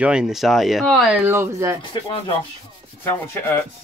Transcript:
Enjoying this, aren't you? Oh, I love it. Stick one on Josh. See how much it hurts.